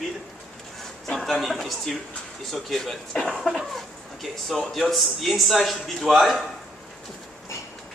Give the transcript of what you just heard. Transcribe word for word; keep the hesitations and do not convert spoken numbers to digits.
Sometimes it's still it's okay, but okay. So the, outs- the inside should be dry.